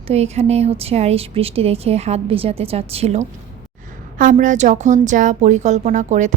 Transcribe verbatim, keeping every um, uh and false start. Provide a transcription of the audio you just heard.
তো এখানে হচ্ছে আরিশ বৃষ্টি দেখে হাত ভেজাতে চাচ্ছিল। আমরা যখন যা পরিকল্পনা করে।